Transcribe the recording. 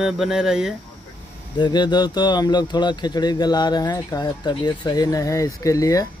में बने रहिए। देखिए दोस्तों, हम लोग थोड़ा खिचड़ी गला रहे हैं, का तबीयत सही नहीं है इसके लिए।